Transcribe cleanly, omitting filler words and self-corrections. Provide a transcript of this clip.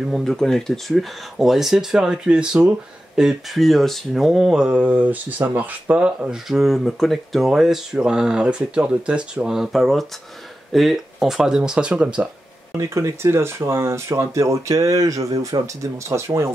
Du monde de connecter dessus. On va essayer de faire un QSO. Et puis sinon, si ça marche pas, je me connecterai sur un réflecteur de test, sur un Parrot, et on fera la démonstration comme ça. On est connecté là sur un perroquet, je vais vous faire une petite démonstration et on